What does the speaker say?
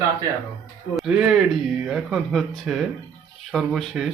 আছে আরো। রেডি। এখন হচ্ছে সর্বশেষ।